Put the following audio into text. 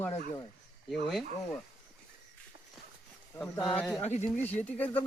કહેવાય. એવું એમ? ઓવે. તમે તો આખી જિંદગી ખેતી કરી, તમને.